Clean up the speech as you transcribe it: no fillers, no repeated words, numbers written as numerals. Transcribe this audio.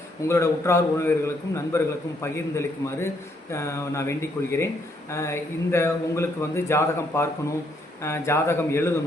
உங்களோட உற்றார் உறவினர்களுக்கும் நண்பர்களுக்கும் பகிர்ந்தளிக்குமாறு நான் வேண்டிக் கொள்கிறேன். இந்த உங்களுக்கு வந்து ஜாதகம் பார்க்கணும், ஜாதகம் எழுதணும்.